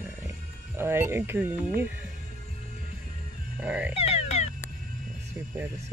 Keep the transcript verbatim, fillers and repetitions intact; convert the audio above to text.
Alright, I agree. Alright. Let's see if we have a